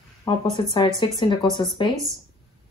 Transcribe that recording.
Opposite side 6 intercostal space.